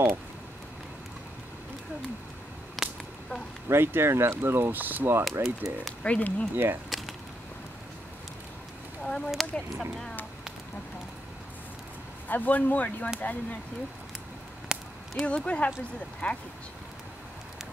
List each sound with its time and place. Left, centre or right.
2.8 s whip: centre
3.6 s speech: right
5.3 s speech: right
6.0 s speech: left
6.5 s speech: right
9.0 s speech: centre
9.3 s speech: centre
12.3 s speech: left
14.7 s a sound: centre
15.2 s speech: centre